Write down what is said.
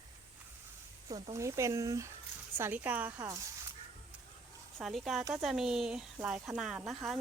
ส่วนตรงนี้เป็นสาลิกาค่ะ สาลิกาก็จะมีหลายขนาดนะคะ